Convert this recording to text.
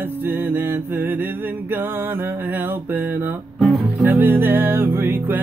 Question answered isn't gonna help at all. Having every question.